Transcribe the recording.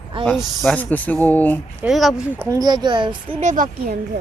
아이씨. 마스크 쓰고. 여기가 무슨 공기가 좋아요. 쓰레받기 냄새.